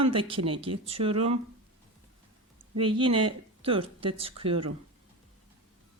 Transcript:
Yandakine geçiyorum ve yine 4'te çıkıyorum.